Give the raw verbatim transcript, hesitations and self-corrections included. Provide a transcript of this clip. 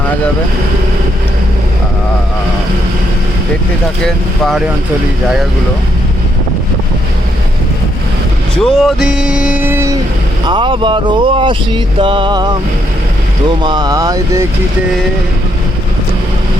জানা যাবে। আহ, দেখতে থাকেন পাহাড়ি অঞ্চলের জায়গাগুলো। যদি আবারও আসিতাম তোমায় দেখিতে।